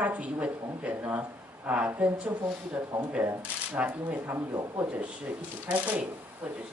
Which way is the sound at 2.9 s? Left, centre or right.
Right.